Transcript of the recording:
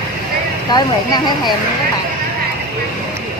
Coi miệng đang thấy thèm luôn các bạn.